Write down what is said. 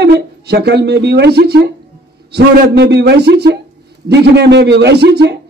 में, शक्ल में भी वैसी छे, सूरत में भी वैसी छे, दिखने में भी वैसी छे।